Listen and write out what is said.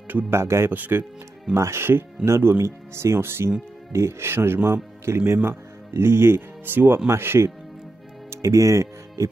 Tout bagay, paske mache nan dòmi se yon siy de chanjman ke li menm li ye. Si w ap mache, ebyen.